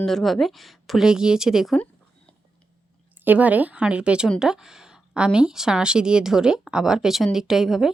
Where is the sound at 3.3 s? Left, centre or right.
Centre.